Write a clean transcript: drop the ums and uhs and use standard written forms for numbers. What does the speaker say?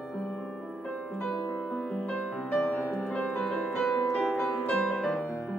(no speech)